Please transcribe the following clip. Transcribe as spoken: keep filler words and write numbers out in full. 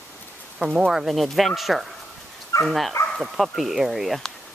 For more of an adventure than that, the puppy area.